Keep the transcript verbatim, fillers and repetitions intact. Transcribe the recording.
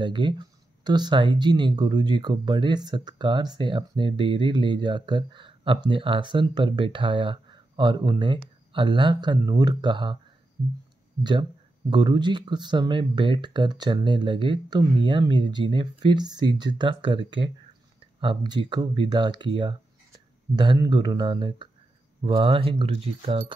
लगे तो साईं जी ने गुरुजी को बड़े सत्कार से अपने डेरे ले जाकर अपने आसन पर बैठाया और उन्हें अल्लाह का नूर कहा। जब गुरुजी कुछ समय बैठकर चलने लगे तो मियाँ मीर जी ने फिर सिजदा करके आप जी को विदा किया। धन गुरु नानक। वाहेगुरु जी का।